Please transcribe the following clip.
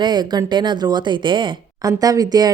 ಗಂಟೇನಾದ್ರೂ ಓತೈತೆ ಅಂತ ವಿದ್ಯೆ.